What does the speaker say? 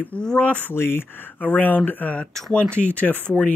Roughly around 20 to 40